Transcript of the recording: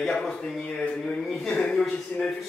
Я просто не очень сильно.